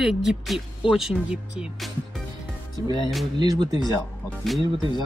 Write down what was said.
Гибкие, очень гибкие. Тебе лишь бы ты взял. Вот лишь бы ты взял.